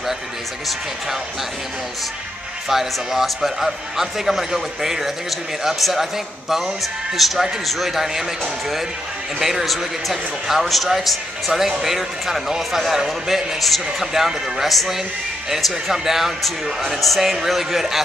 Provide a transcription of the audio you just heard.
Record is. I guess you can't count Matt Hamill's fight as a loss, but I think I'm going to go with Bader. I think there's going to be an upset. I think Bones, his striking is really dynamic and good, and Bader has really good technical power strikes. So I think Bader can kind of nullify that a little bit, and then it's just going to come down to the wrestling, and it's going to come down to an insane, really good